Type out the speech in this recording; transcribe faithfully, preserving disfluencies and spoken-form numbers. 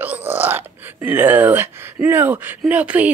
No, no, no, please.